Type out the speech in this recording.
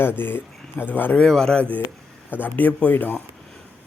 அது வரவே வராது, அது அப்படியே போயிடும்.